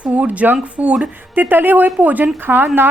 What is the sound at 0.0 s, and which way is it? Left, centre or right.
Speech, right.